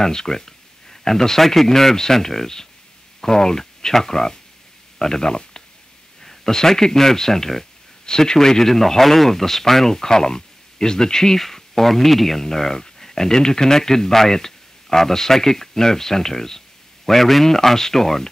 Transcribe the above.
Sanskrit, and the psychic nerve centers, called chakra, are developed. The psychic nerve center, situated in the hollow of the spinal column, is the chief or median nerve, and interconnected by it are the psychic nerve centers, wherein are stored.